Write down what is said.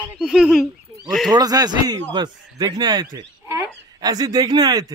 वो थोड़ा सा ऐसे ही बस देखने आए थे, ऐसे ही देखने आए थे।